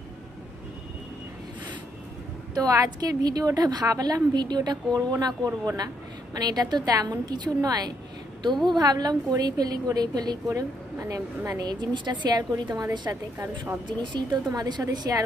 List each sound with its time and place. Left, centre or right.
2.5 s a woman's voice: right
11.0 s a woman's voice: right
11.6 s a woman's voice: right
13.1 s a woman's voice: right
13.8 s a woman's voice: right
14.5 s a woman's voice: right